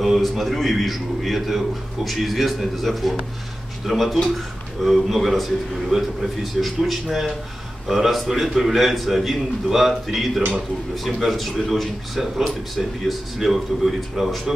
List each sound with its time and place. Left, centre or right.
0.0 s a man's voice: centre